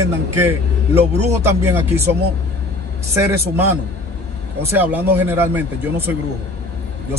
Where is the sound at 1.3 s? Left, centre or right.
Centre.